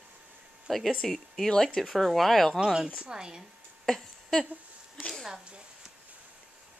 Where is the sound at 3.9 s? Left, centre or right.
Centre.